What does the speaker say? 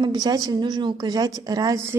Обязательно нужно указать разы.